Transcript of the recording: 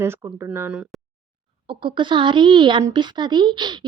వేసేసుకుంటున్నాను. ఒక్కొక్కసారి అనిపిస్తుంది.